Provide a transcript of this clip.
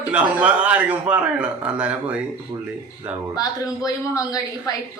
നമ്മ ആരെങ്കിലും പറയണം, അന്നേരം പോയി പുള്ളി ഇതാവുള്ളൂ. ബാത്റൂമിൽ പോയി മുഖം കഴുകി പൈപ്പ്.